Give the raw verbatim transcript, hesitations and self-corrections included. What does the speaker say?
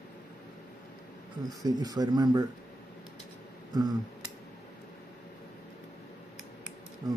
Let's see if I remember. Uh,